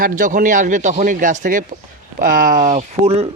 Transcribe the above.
যখনই আসবে তখনই গাছ থেকে ফুল।